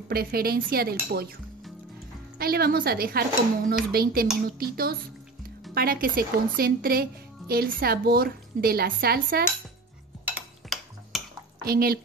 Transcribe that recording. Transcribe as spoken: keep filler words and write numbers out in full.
Preferencia del pollo. Ahí le vamos a dejar como unos veinte minutitos para que se concentre el sabor de las salsas en el